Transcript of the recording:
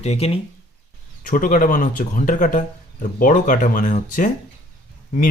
এঁকে নিই। ছোটো কাঁটা মানে হচ্ছে ঘন্টার কাঁটা, আর বড় কাঁটা মানে হচ্ছে।